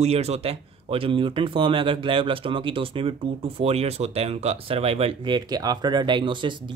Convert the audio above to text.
Years होता है। और जो म्यूटेंट फॉर्म है अगर ग्लायोब्लास्टोमा की, तो उसमें भी 2 to 4 years होता है उनका सर्वाइवल रेट के after the diagnosis.